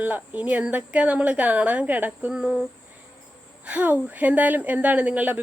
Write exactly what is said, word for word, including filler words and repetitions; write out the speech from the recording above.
ഇനി എന്തൊക്കെ നമ്മൾ കാണാൻ കിടക്കുന്നു. ഹൗ, എന്തായാലും എന്താണ് നിങ്ങളുടെ?